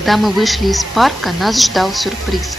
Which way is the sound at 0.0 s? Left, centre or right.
Centre.